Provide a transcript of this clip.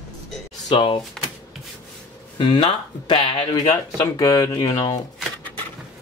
So, not bad. We got some good, you know.